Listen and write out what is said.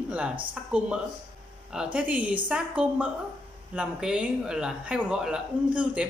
Là sarcoma mỡ. Thế thì sarcoma mỡ là một cái gọi là hay còn gọi là ung thư tế.